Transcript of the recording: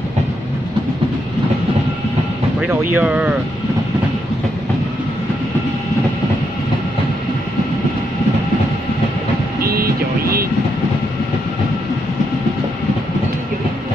回头122。191。